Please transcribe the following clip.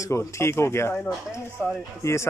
इसको ठीक हो गया। डिजाइन होते हैं सारे। ये।